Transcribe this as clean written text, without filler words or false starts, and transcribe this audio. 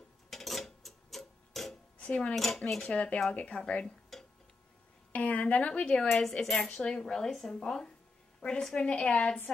So you want to make sure that they all get covered. And then what we do is, it's actually really simple. We're just going to add some